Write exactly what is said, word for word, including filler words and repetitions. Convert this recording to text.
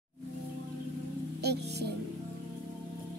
Action.